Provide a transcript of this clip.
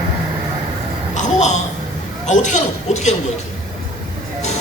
아, 한 번만. 아, 어떻게 하는 거야, 이렇게.